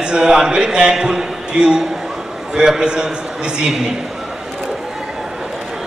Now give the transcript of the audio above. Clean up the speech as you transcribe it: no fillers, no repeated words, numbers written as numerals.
Sir, I'm very thankful to you for your presence this evening.